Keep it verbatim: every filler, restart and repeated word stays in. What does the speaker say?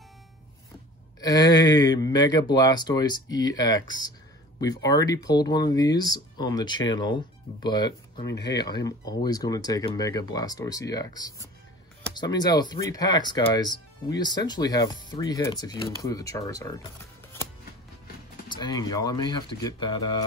Hey, Mega Blastoise E X. We've already pulled one of these on the channel, but I mean, hey, I am always gonna take a Mega Blastoise E X. So that means out of three packs, guys, we essentially have three hits if you include the Charizard. Dang, y'all, I may have to get that, uh,